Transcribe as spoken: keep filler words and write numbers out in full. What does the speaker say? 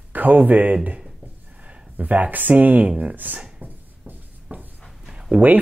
COVID vaccines.